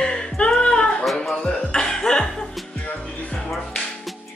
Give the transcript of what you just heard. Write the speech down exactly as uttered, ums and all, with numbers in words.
Right in my lap. You need some more?